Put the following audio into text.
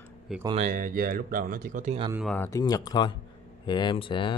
Thì con này về lúc đầu nó chỉ có tiếng Anh và tiếng Nhật thôi. Thì em sẽ